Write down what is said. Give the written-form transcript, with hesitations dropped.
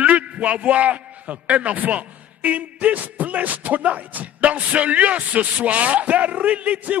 Lutte pour avoir un enfant. In this place tonight, Dans ce lieu ce soir, sterility.